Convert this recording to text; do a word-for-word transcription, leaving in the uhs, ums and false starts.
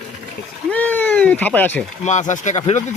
উম, ছাপাই আছে। মাছ আজ টাকা ফেরত দিতে।